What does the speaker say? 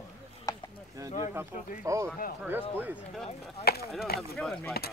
Can I do a couple? Oh, yes, please. I don't have the bus bike.